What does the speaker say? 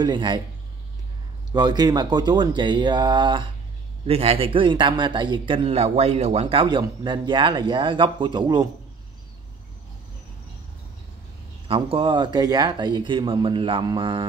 Liên hệ. Rồi khi mà cô chú anh chị liên hệ thì cứ yên tâm, tại vì kênh là quay là quảng cáo dùm nên giá là giá gốc của chủ luôn, không có kê giá. Tại vì khi mà mình làm.